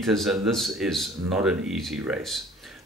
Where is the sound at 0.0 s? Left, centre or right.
Centre.